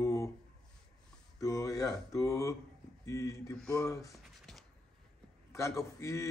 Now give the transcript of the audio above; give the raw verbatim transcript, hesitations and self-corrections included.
Touro, yeah, Touro e depois Tranka e.